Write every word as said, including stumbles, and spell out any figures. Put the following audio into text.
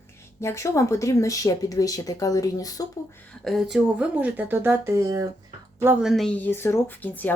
Якщо вам потрібно ще підвищити калорійність супу цього, ви можете додати плавлений сирок в кінці.